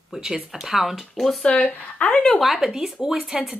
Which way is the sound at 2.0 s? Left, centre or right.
Left.